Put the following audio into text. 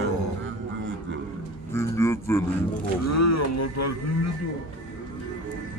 3 दिवस झाले. ए, अल्ला, टाकून घेतो.